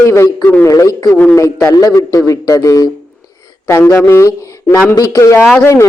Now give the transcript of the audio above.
வைக்கும் நிலைக்கு உன்னை தள்ளவிட்டு விட்டது. தங்கமே, நம்பிக்கையாக.